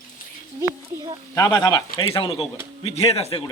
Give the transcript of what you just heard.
विद्या. थांबा थांबा, काही सांगू नका उगाच. विद्या येत असते कुठे?